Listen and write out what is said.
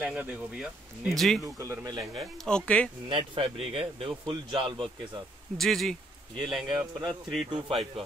लहंगा देखो भैया, जी। Blue colour में लहंगा है। Okay. Net fabric है, देखो फुल जाल वर्क के साथ। जी जी। ये लहंगा है अपना 325 का।